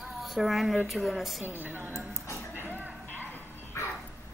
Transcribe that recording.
Surrender to the machine.